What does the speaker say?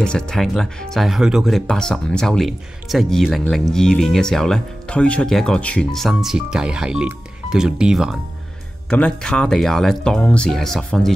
一隻 Tank 咧，就係去到佢哋85週年，即係2002年嘅時候咧，推出嘅一個全新設計系列，叫做 Divan。咁咧，卡地亞咧當時係十分之